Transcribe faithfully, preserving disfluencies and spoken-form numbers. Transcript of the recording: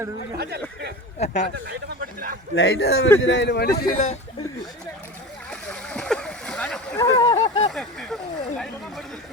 லைட்டா தான் படிச்சிடா, மனுஷில.